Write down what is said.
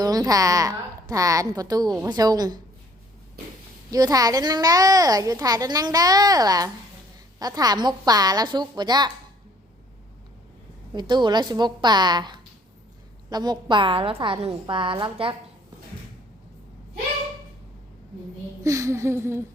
ลงถ่าอันประตูมาส่ง อยู่ถ่าเด้อนังเด้ออยู่ถ่าเด้อนังเด้อว่ะ แล้วถ่าหมกป่าแล้วซุกบ่จ๊ะ มีตู้แล้วสิหมกป่า แล้วหมกป่าแล้วถ่าหนึ่งป่าแล้วจัก